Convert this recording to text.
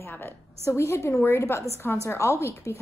Have it. So we had been worried about this concert all week because